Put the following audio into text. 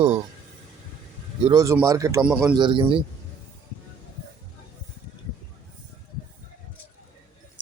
ఈరోజు మార్కెట్లో అమ్మకం జరిగింది.